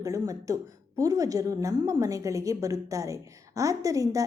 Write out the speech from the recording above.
ಮತ್ತು ಪೂರ್ವಜರು ನಮ್ಮ ಮನೆಗಳಿಗೆ ಬರುತ್ತಾರೆ. ಆದ್ದರಿಂದ.